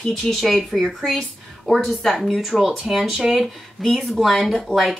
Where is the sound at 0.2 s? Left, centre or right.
Centre.